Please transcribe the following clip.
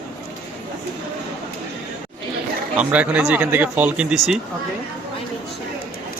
আমরা এখন এই যে এখান থেকে ফল কিনতেছি।